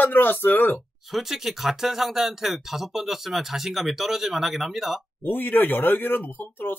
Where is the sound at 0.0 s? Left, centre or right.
Left.